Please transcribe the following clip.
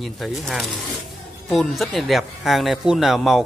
Nhìn thấy hàng phun rất là đẹp, hàng này phun là màu.